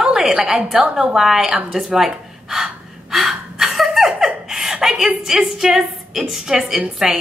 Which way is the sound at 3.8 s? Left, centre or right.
Centre.